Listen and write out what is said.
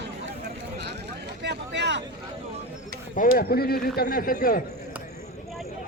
पाहूया पुढील युती करण्यास सज्ज.